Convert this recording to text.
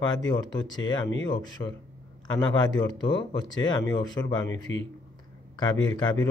ফাদি অর্থ হচ্ছে আমি অবসর। আনা ফাদি অর্থ হচ্ছে আমি অবসর বা আমি ফ্রি। কাবির, কাবির।